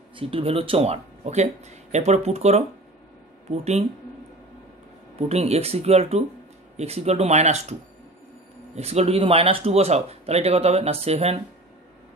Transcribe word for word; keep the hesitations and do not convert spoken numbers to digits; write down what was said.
C টুর value হচ্ছে one okay এরপরে put করো putting putting x equal to x equal to minus two x equal to যদি minus two বসাও তাহলে এটা কত হবে না সেভেন।